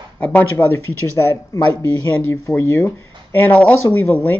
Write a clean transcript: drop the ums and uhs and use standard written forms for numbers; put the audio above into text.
A bunch of other features that might be handy for you. And I'll also leave a link.